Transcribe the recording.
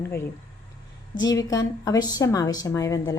കഴിയും. ജീവിക്കാൻ അവശ്യമാവശ്യമായവ എന്തെല്ലാം?